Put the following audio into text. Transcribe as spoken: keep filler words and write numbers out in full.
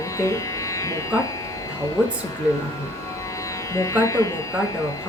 ते मोकाट धावत सुटलेलं आहे. मोकाट मोकाट.